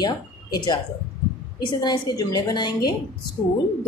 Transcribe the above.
इजाज़त। इसी तरह इसके जुमले बनाएंगे। स्कूल।